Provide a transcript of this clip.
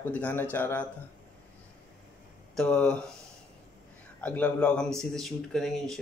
आपको दिखाना चाह रहा था। तो अगला व्लॉग हम इसी से शूट करेंगे।